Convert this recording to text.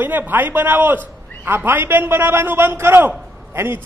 કોઈને ભાઈ બનાવો છે, આ ભાઈ બેન બનાવવાનું બંધ કરો. એની.